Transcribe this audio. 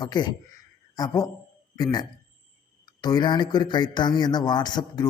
Okay, അപ്പോൾ പിന്നെ തൊഴിലാളിക്കൊരു കൈത്താങ്ങ് എന്ന വാട്സപ്പ് ഗ്രൂപ്പ്.